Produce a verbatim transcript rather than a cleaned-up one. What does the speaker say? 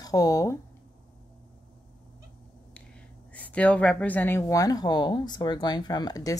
Whole, still representing one whole. So we're going from